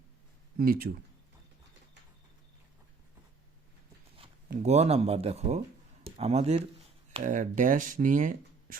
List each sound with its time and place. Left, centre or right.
0.6 s speech: right
4.6 s speech: right